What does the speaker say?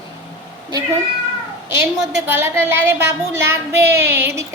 দেখুন, এর মধ্যে গলাটা লারে বাবু লাগবে এদিকে।